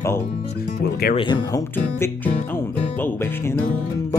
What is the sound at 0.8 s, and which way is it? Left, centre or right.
Speech, left.